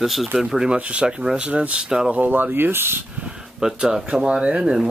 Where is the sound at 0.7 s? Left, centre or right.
Right.